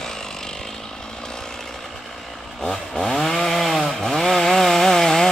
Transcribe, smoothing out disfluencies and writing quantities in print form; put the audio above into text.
(no speech)